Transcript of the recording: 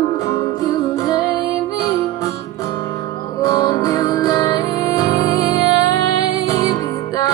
Won't you lay me? Won't you lay me down?